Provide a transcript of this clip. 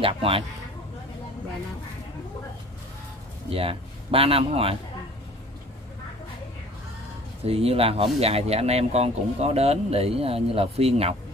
Gặp ngoại? 3 năm. Dạ, 3 năm hả ngoại? Thì như là hổm dài thì anh em con cũng có đến để như là phiên ngọc.